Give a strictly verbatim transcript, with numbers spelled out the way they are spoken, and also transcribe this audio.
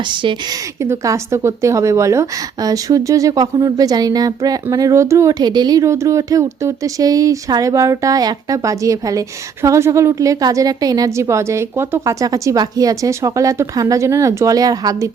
আসছে, কিন্তু কাজ তো করতে হবে বলো। সূর্য যে কখন উঠবে জানি না, প্রায় মানে রোদ্রু ওঠে, ডেলি রোদ্রু ওঠে, উঠতে উঠতে সেই সাড়ে বারোটা একটা বাজিয়ে ফেলে। সকাল সকাল উঠলে কাজের একটা এনার্জি পাওয়া যায়। কত কাছাকাছি বাকি আছে, সকালে এত ঠান্ডার জন্য না জলে আর হাত দিতে।